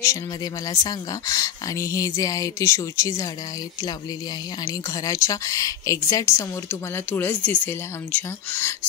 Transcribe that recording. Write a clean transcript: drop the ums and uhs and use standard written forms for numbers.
सेक्शनमध्ये मला सांगा. आणि हे जे आहे ते शोची झाडं आहेत लावलेली आहे आणि घराच्या एक्झॅक्ट समोर तुम्हाला तुळस दिसेल आमच्या.